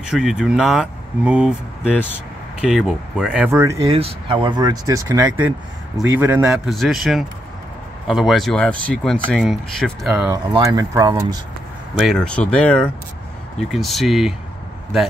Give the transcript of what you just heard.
Make sure you do not move this cable. Wherever it is, however it's disconnected, leave it in that position. Otherwise you'll have sequencing shift alignment problems later. So there you can see that.